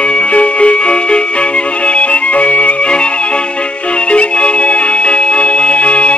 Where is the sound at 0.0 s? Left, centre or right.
Left.